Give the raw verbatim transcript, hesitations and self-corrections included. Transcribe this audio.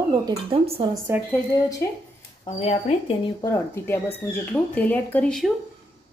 લોટ એકદમ સરસ સેટ થઈ ગયો છે. હવે આપણે તેની ઉપર અડધી ટેબલ સ્પૂન જેટલું તેલ એડ કરીશું.